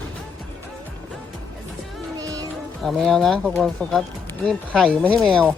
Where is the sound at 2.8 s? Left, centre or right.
Centre.